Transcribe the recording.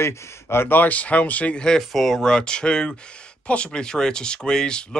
A nice helm seat here for two, possibly three to squeeze.